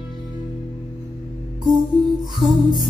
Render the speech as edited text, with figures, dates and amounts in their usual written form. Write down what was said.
Cũng không.